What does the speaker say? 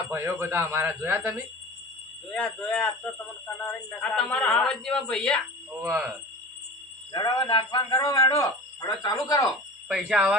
ભાઈઓ બધા અમારા જોયા તમે? જોયા જોયા, આ તો તમને કનારી. આ તમારા હાવજ જેવા ભૈયા. ઓવે. લડો, નાખવાન કરો, હેડો. હેડો, ચાલુ કરો. પૈસા આવા.